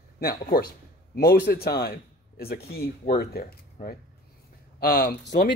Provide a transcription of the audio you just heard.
Now, of course, most of the time is a key word there, right? So let me